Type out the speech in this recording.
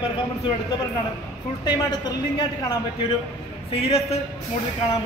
Performance എടുത്തു പറഞ്ഞാണ്. Full ടൈമായിട്ട് thrilling ആയിട്ട് കാണാൻ പറ്റിയ ഒരു സീരിയസ് മൂഡിൽ കാണാൻ.